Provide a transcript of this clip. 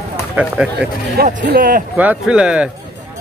Quatschfile. Quatschfile.